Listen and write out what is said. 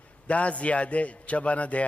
Daha ziyade çabana değer.